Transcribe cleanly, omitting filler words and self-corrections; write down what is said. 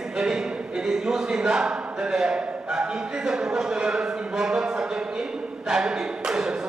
Heading, it is used in the increase the glucose tolerance involved subject in diabetic patients. So